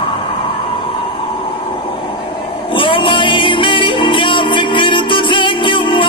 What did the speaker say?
ओ माई मेरी क्या फिक्र तुझे क्यों।